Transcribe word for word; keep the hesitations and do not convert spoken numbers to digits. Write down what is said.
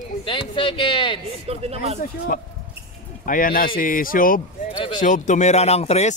ten seconds. Ayan na si Shob. Shob tumira ng tres.